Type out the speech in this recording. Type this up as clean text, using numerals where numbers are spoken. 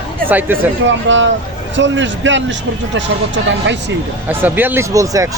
চাইতেছেন? তো আমরা 40-42 পর্যন্ত সর্বোচ্চ দাম পাইছি এটা। আচ্ছা, 42 বলছে।